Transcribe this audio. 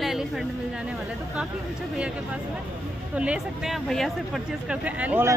Elephant मिल जाने वाला है। तो काफ़ी कुछ है भैया के पास में, तो ले सकते हैं भैया से परचेज करते हैं। एलिफेंट।